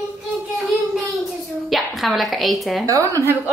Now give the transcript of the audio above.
Ja, gaan we lekker eten. Zo, dan heb ik